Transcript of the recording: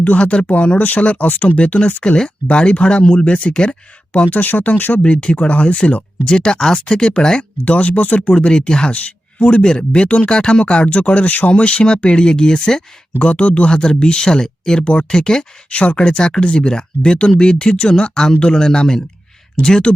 2015 সালের অষ্টম বেতন স্কেলে বাড়ি ভাড়া মূল বেসিকের 50% বৃদ্ধি করা হয়েছিল, যেটা আজ থেকে প্রায় 10 বছর পূর্বের ইতিহাস। পূর্বের বেতন কাঠামো কার্যকরের সময়সীমা পেরিয়ে গিয়েছে গত 2020 সালে। এরপর থেকে সরকারি চাকরিজীবীরা বেতন বৃদ্ধির জন্য আন্দোলনে নামেন। যেহেতু